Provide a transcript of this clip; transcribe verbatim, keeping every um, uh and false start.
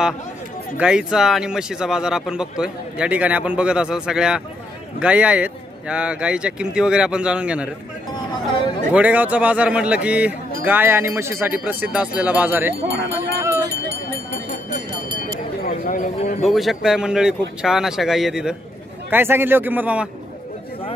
गाईचा आणि म्हशीचा बाजार आपण बघतोय. या ठिकाणी आपण बघत असाल सगळ्या गायी आहेत. या गाईच्या किमती वगैरे आपण जाणून घेणार आहेत. घोडेगावचा बाजार म्हटलं की गाय आणि म्हशीसाठी प्रसिद्ध असलेला बाजार आहे. बघू शकताय मंडळी, खूप छान अशा गायी आहेत इथं. काय सांगितले हो किंमत मामा?